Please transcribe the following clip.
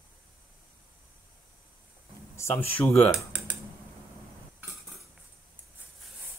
Some sugar.